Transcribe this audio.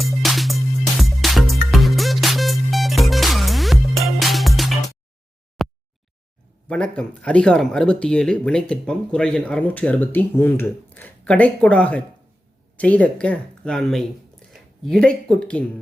வணக்கம். அதிகாரம் 67 வினைத்திட்பம், குறள் எண் 663. கடைக்கொடாகச் செய்தக்க தாண்மை இடைக்கொட்கின்.